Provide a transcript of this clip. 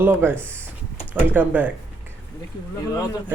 Hello guys, welcome back.